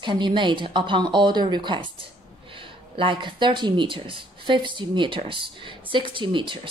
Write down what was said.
Can be made upon order request, like 30 meters, 50 meters, 60 meters.